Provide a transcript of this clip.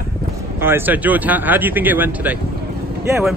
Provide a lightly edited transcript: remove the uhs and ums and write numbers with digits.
All right, so George, how do you think it went today? Yeah, it went